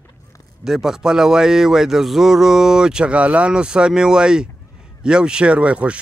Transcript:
دی په خپله وایي، وایي د زورو چغالانو سره مې وایي یو شعر وایي خوش.